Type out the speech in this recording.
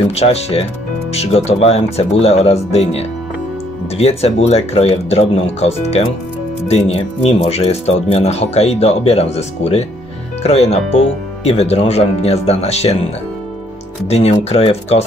W tym czasie przygotowałem cebulę oraz dynię. Dwie cebule kroję w drobną kostkę, dynię, mimo że jest to odmiana Hokkaido, obieram ze skóry, kroję na pół i wydrążam gniazda nasienne. Dynię kroję w kostkę.